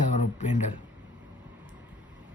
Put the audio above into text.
વાળું પેન્ડલ.